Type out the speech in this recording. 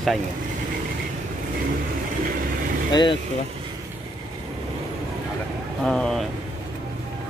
Xanh. Đây. Ờ.